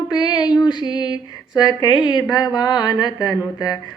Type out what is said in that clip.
पेयुषी स्वकैर्भवानतनुत।